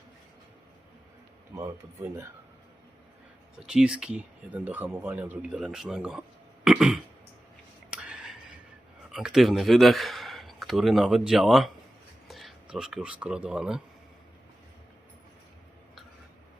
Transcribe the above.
Tu mamy podwójne zaciski, jeden do hamowania, drugi do ręcznego. Aktywny wydech, który nawet działa. Troszkę już skorodowany.